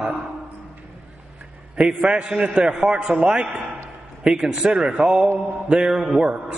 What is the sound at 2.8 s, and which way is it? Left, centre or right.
A man's voice, centre.